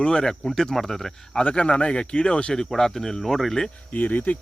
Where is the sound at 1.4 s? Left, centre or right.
Left.